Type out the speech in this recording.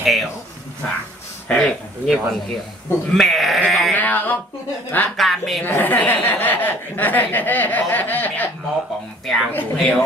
你講叫。 咩？ 啊，該咩？無講點，